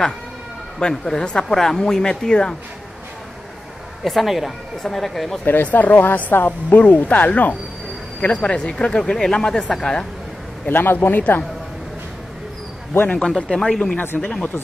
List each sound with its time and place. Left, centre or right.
0.7 s speech: centre
4.0 s speech: centre
5.4 s speech: left; by 10.0 s centre
10.7 s speech: left
13.6 s speech: centre
14.0 s speech: left